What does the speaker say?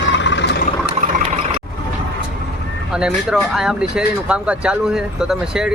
અને મિત્રો, અહીંયા આપણી શેરીનું કામકાજ ચાલુ છે, તો તમે શેરી.